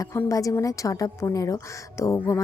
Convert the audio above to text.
এখন বাজে মনে হয় 6:15। তো ঘুমা।